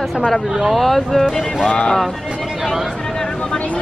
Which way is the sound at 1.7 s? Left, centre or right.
Left.